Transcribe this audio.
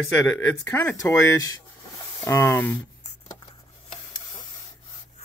I said, it's kind of toyish.